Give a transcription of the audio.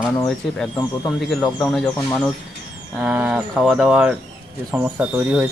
বানানো হয়েছে। একদম প্রথম দিকে লকডাউনে যখন মানুষ খাওয়া দাওয়ার যে সমস্যা তৈরি হয়েছে।